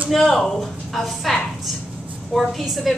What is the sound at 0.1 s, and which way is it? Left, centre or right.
A woman's voice, centre.